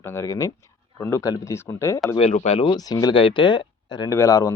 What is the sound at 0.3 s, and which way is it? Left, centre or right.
Speech, left.